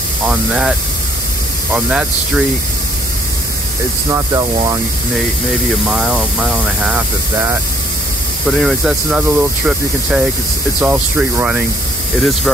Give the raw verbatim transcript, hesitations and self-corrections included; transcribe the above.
On that, on that street. It's not that long, may, maybe a mile, a mile and a half, if that. But anyways, that's another little trip you can take. It's, it's all street running. It is very